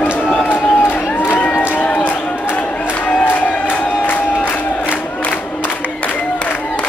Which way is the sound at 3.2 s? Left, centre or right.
Left.